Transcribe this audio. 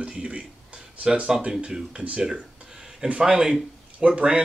the TV. So that's something to consider. And finally, what brand